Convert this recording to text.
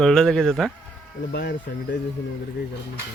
कळलं लगेच आता. त्याला बाहेर सॅनिटायझेशन वगैरे काही करत नाही.